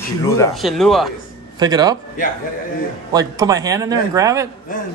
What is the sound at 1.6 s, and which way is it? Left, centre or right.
Speech, centre.